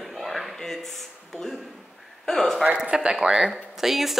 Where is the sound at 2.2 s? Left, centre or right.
Centre.